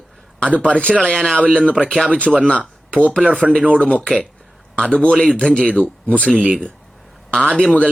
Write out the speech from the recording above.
അത് പറിച്ചു കളയാനാവില്ലെന്ന് പ്രഖ്യാപിച്ചു വന്ന പോപ്പുലർ ഫ്രണ്ടിനോടുമൊക്കെ അതുപോലെ യുദ്ധം ചെയ്തു മുസ്ലിം ലീഗ്. ആദ്യം മുതൽ.